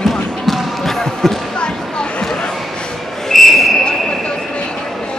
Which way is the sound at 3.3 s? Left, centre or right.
Centre.